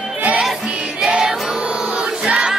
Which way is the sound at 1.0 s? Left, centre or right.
Centre.